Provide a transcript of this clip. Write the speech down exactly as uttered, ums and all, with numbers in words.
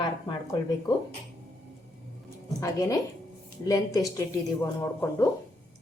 Mark ಮಾಡ್ಕೊಳ್ಬೇಕು. ಹಾಗೆಯೇ length ಎಷ್ಟಿಟ್ಟಿದ್ದೀವೋ ನೋಡಿಕೊಂಡು.